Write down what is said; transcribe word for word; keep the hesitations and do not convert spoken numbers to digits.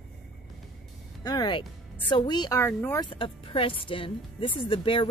All right, so we are north of Preston. This is the Bear